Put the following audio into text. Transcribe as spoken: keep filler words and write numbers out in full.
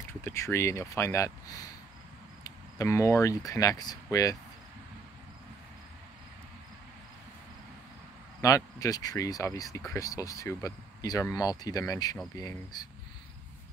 With the tree, and you'll find that the more you connect with not just trees, obviously crystals too, but these are multi-dimensional beings.